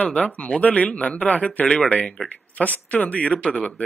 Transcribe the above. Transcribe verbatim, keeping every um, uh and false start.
தான் முதலில் நன்றாக தெளிவடையுங்கள். ஃபர்ஸ்ட் வந்து இருப்பது வந்து.